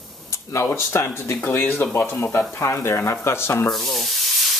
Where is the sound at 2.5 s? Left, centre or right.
Left.